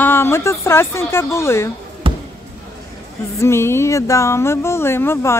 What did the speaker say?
А ми тут з Растенькою були. Змії, да, ми були, ми бачили.